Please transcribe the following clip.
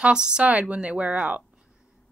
Toss aside when they wear out.